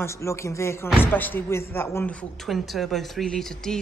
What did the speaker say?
Nice looking vehicle, especially with that wonderful twin turbo 3-litre diesel.